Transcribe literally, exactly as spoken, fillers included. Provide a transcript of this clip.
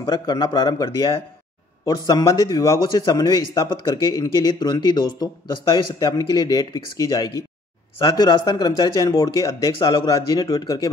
संपर्क करना प्रारंभ कर दिया है और संबंधित विभागों से समन्वय स्थापित करके इनके लिए तुरंत ही दोस्तों दस्तावेज सत्यापन के लिए डेट फिक्स की जाएगी। साथियों, राजस्थान कर्मचारी चयन बोर्ड के अध्यक्ष आलोक राज जी ने ट्वीट करके।